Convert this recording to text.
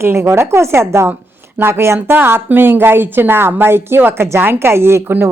కూడా కోసేద్దాం. నాకు ఎంతో ఆత్మీయంగా ఇచ్చిన అమ్మాయికి ఒక జాంకాయి, కొన్ని.